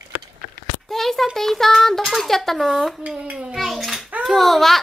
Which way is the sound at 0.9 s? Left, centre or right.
Centre.